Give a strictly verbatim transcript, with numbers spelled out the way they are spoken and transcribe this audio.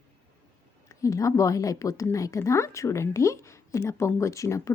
ఇలా బాయిల్ అయిపోతున్నాయి కదా, చూడండి. ఇలా పొంగొచ్చినప్పుడు.